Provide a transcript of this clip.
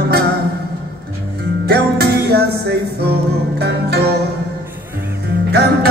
Que un día se hizo cantor.